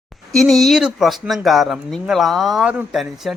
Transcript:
ഇനി ഈ ഒരു പ്രശ്നം കാരണം നിങ്ങൾ ആരും ടെൻഷൻ.